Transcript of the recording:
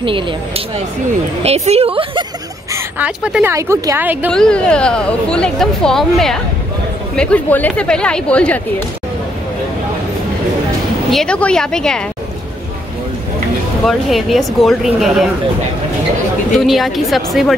के लिए ऐसी हूँ। आज पता नहीं आई को क्या है, एकदम फुल एकदम फॉर्म में है। मैं कुछ बोलने से पहले आई बोल जाती है। ये देखो यहाँ पे क्या है, world heaviest gold ring है ये, दुनिया की सबसे बड़ी।